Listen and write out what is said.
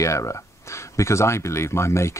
Because I believe my maker.